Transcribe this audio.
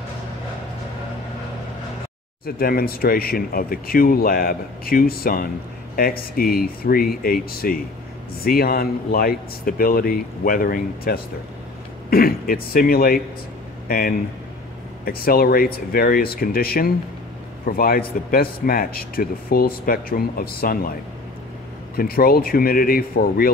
It's a demonstration of the QLab QSun XE3HC Xeon Light Stability Weathering Tester. It simulates and accelerates various conditions, provides the best match to the full spectrum of sunlight. Controlled humidity for real